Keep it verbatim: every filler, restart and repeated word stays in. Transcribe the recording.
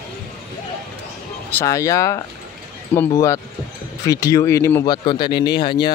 Saya membuat video ini, membuat konten ini hanya